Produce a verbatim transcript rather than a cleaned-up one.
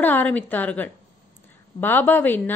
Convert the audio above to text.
ஆரம்பித்தார்கள். பாபாவை.